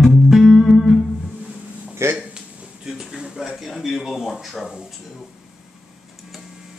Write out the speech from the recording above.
Okay, put the Tube Screamer back in. I'm gonna give a little more treble too.